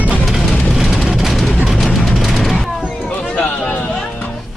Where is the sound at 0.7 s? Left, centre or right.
Centre.